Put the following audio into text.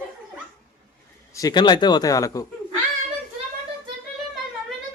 చికెన్లు అయితే పోతాయి వాళ్ళకు.